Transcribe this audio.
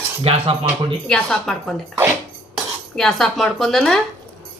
Gas off ಮಾಡ್ಕೊಂಡು. Gas off ಮಾಡ್ಕೊಂಡೆ. Gas off ಮಾಡ್ಕೊಂಡನ.